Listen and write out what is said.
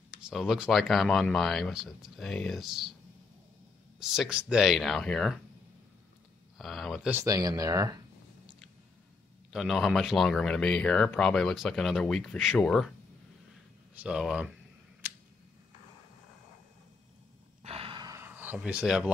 So it looks like I'm on my, what's it, today is sixth day now here. With this thing in there. Don't know how much longer I'm going to be here. Probably looks like another week for sure. So obviously I've